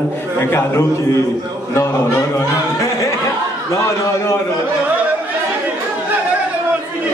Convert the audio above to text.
Un cadeau qui... Non, non, non, non, non. Non, non, non, non.